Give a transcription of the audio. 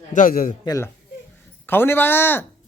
जाऊ जाऊ जाऊ, याला खाऊ नये बाळा.